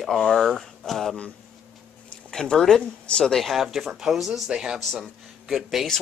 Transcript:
Are converted, so they have different poses. They have some good base.